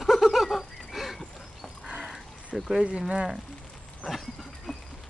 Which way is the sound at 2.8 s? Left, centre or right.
Right.